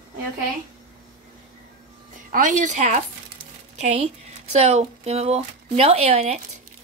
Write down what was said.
Okay? I only use half. Okay? So, remember, no air in it.